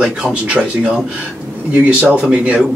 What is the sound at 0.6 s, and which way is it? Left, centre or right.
Speech, right.